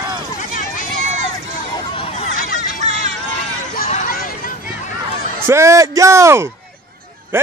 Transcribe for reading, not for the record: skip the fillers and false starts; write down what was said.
Set, go.